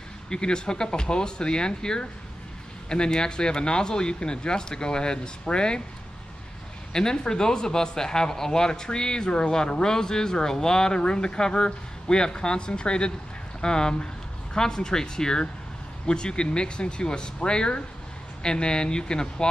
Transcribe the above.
You can just hook up a hose to the end here, and then you actually have a nozzle you can adjust to go ahead and spray. And then for those of us that have a lot of trees or a lot of roses or a lot of room to cover, we have concentrates here, which you can mix into a sprayer, and then you can apply.